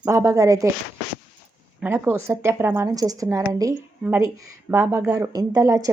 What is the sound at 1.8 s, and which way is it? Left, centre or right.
A woman's voice, centre.